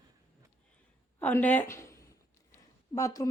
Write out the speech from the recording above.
അവന്റെ ബാത്റൂം.